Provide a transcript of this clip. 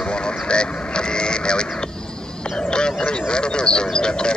1768. TAM 3022, decola.